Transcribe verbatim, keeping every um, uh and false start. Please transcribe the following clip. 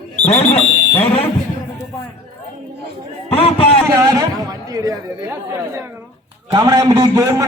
Raid raid right two point ஆறு. Kamanayakkanpatti government.